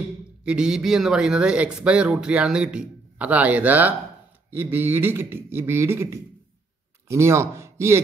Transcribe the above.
ഈ DB എന്ന് പറയുന്നത് X by root 3 ആണെന്ന് കിട്ടി. അതായത് ഈ BD കിട്ടി, ഈ BD കിട്ടി. ഇനിയോ ഈ